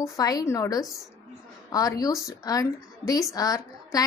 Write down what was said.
5 nodules are used, and these are